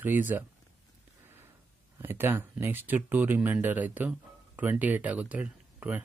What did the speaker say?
3 ಝ ಆಯಿತಾ? Next two reminder ಆಯಿತು, 28 ಆಗುತ್ತೆ.